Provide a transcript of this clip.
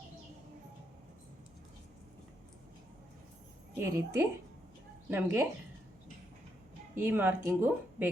ಈ ರೀತಿ ನಮಗೆ ಈ ಮಾರ್ಕಿಂಗು.